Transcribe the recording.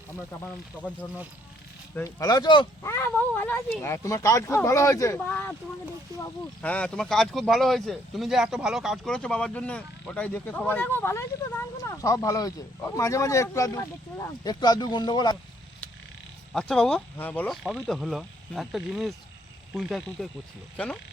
আমরা চাপান ছড়ানোর। ভালো আছো? হ্যাঁ বাবু, ভালো আছি। হ্যাঁ, তোমার কাজ খুব ভালো হয়েছে। বা তোমাকে দেখছি বাবু। হ্যাঁ, তোমার কাজ খুব ভালো হয়েছে। তুমি যে এত ভালো কাজ করেছো বাবার জন্য, ওটাই দেখে সবাই। বাবু দেখো, ভালো হয়েছে তো ধানগুলো? সব ভালো হয়েছে। ও, মাঝে মাঝে একটু আধটু দেখছিলাম। একটু আধটু গন্ডগোল। আচ্ছা বাবু। হ্যাঁ, বলো। সবই তো হলো, একটা জিনিস কুইকায় কুইকায় করছিল। কেন?